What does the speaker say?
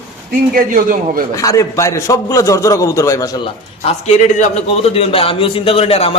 3 KG ওজন হবে ভাই। আরে বাইরে সবগুলো জর্জরা কবুতর ভাই মাশাআল্লাহ। আজকে এই রেটে যে আপনি কবুতর দিবেন ভাই, আমিও চিন্তা করি না আর আমার।